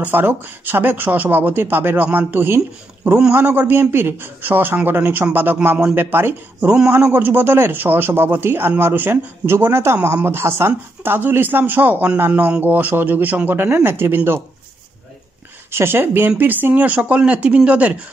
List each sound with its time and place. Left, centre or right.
0.0 s a man's voice: right
15.7 s a man's voice: right